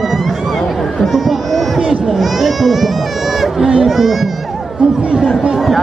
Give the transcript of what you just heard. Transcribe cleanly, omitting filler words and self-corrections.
Ecco qua, un Fissler, eccolo qua, eccolo qua, un Fissler fatto.